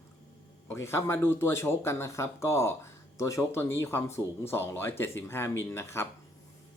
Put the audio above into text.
โอเคครับ มาดูตัวโช้คกันนะครับ ก็ตัวโช้คตัวนี้ความสูง 275 มิลนะครับ